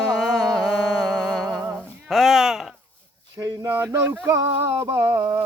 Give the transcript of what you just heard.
হ্যাঁ। সেই না নৌকা।